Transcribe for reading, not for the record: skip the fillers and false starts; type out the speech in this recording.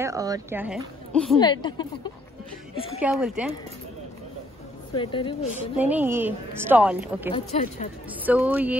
और क्या है? स्वेटर। इसको क्या बोलते हैं? स्वेटर ही बोलते हैं। नहीं, ये स्टॉल। ओके। अच्छा। सो ये।